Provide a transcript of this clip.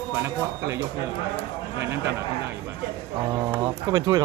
อนาคตก็เลยยกเลิกไปเพราะฉะนั้นตามหลักต้องได้อีกใบ อ๋อ ก็เป็นถ้วย